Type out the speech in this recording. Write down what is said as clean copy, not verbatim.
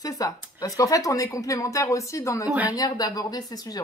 C'est ça. Parce qu'en fait, on est complémentaires aussi dans notre manière d'aborder ces sujets.